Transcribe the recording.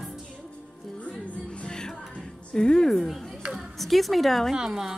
Ooh. Excuse me, darling. Mama.